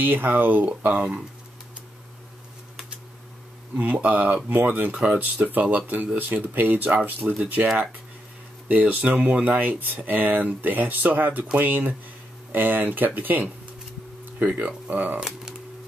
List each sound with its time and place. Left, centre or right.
0.0 s speech: right
3.7 s speech: right
4.9 s speech: right
5.2 s speech: right
8.6 s speech: right
15.1 s speech: centre